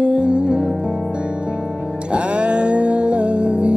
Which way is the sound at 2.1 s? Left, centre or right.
Right.